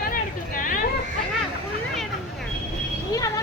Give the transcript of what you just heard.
எடுத்திருக்கேன்.